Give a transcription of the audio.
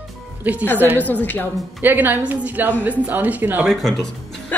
richtig sein. Also ihr müsst uns nicht glauben. Ja, genau, ihr müsst uns nicht glauben, wir wissen es auch nicht genau. Aber ihr könnt es.